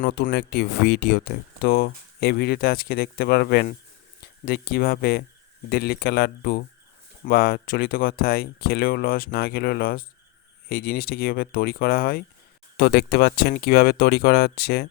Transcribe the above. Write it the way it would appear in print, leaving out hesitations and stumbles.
নতুন একটি ভিডিওতে। তো এই ভিডিওতে আজকে দেখতে পারবেন যে কিভাবে দিল্লি কা লাড্ডু বা চলিত কথায় খেলেও লস না খেলেও লস, এই জিনিসটা কীভাবে তৈরি করা হয়। তো দেখতে পাচ্ছেন কিভাবে তৈরি করা হচ্ছে।